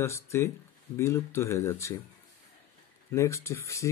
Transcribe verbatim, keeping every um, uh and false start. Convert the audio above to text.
আস্তে বিলুপ্ত হয়ে যাচ্ছে। নেক্সট।